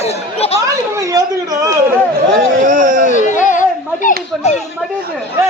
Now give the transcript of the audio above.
வாலிபங்க ஏத்துக்கிடும். ஏய், மடியுது இப்ப நமக்கு மடியுது.